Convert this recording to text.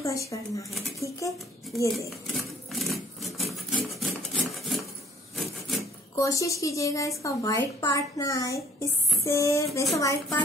Crush करना है, ठीक है। ये देखो, कोशिश कीजिएगा इसका वाइट पार्ट ना आए, इससे वैसे वाइट पार्ट।